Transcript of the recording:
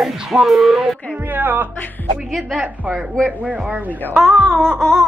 Okay, we get that part. Where are we going?